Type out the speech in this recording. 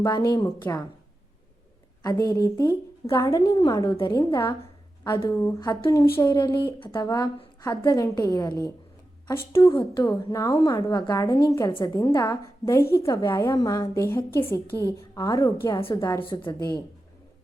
ಮುಖ್ಯ. ಅದೇ ರೀತಿ ಗಾರ್ಡನಿಂಗ್ ಮಾಡುವುದರಿಂದ ಅದು 10 ನಿಮಿಷ ಇರಲಿ ಅಥವಾ ಅರ್ಧ ಗಂಟೆ ಇರಲಿ, ಅಷ್ಟು ಹೊತ್ತು ನಾವು ಮಾಡುವ ಗಾರ್ಡನಿಂಗ್ ಕೆಲಸದಿಂದ ದೈಹಿಕ ವ್ಯಾಯಾಮ ದೇಹಕ್ಕೆ ಸಿಕ್ಕಿ ಆರೋಗ್ಯ ಸುಧಾರಿಸುತ್ತದೆ.